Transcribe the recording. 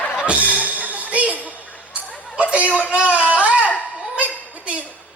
ตี มาตีหัวหน้า เออไม่ตี